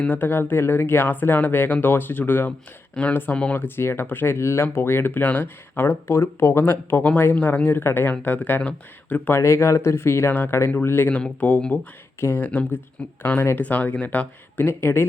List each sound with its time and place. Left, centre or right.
0.0 s speech: left
9.4 s speech: left
11.1 s speech: centre
12.2 s speech: left
12.5 s speech: left